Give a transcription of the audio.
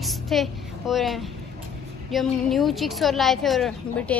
थे और जो हम न्यू चिक्स और लाए थे और बटे।